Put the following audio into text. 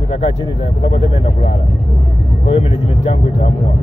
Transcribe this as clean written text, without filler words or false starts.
Itakaa chini kwa sababu sasa naenda kulala. Kwa hiyo management yangu itaamua.